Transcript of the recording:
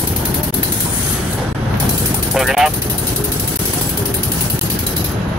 Working out.